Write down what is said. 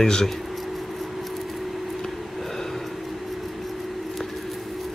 Рыжий.